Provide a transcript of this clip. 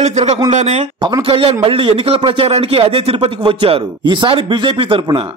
తిరగకుండానే పవన్ కళ్యాణ్ మళ్లీ ఎన్నికల ప్రచారానికి అదే తిరుపతికి వచ్చారు. ఈసారి బీజేపీ తరపున.